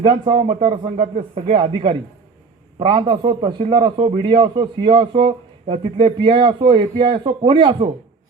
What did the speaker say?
विधानसभा मतदारसंघातले सगळे अधिकारी, प्रांत असो, तहसीलदार असो, BDO असो, CO असो, तिथले PI असो, API असो, कोणी असो.